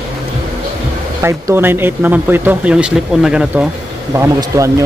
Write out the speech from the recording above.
5298 naman po ito, yung slip on na ganito. Baka magustuhan nyo.